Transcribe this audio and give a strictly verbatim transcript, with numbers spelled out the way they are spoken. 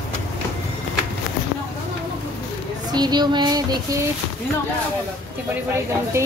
सीढ़ियों में देखिए इतने बड़े बड़े घंटे।